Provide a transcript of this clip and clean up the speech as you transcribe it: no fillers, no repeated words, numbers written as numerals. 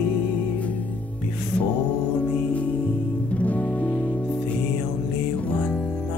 Before me, the only one.